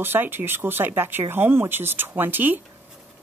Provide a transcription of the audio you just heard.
Site to your school site back to your home, which is 20.